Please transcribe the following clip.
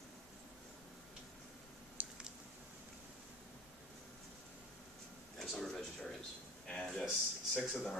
And some are vegetarians. And yes, 6 of them are.